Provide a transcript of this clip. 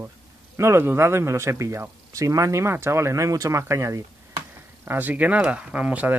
No lo he dudado y me los he pillado. Sin más ni más, chavales, no hay mucho más que añadir. Así que nada, vamos a dejar.